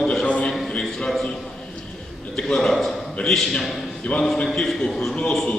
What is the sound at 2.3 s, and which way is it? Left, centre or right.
A man's voice, centre.